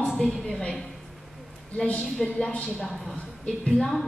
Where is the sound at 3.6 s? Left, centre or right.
Centre.